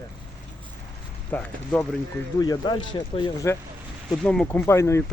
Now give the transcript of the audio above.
Так, добренько, йду я далі, а то я вже одному комбайнові.